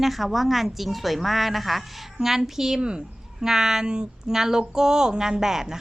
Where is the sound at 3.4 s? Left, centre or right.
Centre.